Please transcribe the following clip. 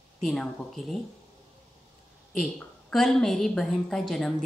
3 अंकों के लिए। 1. कल मेरी बहन का जन्मदिन।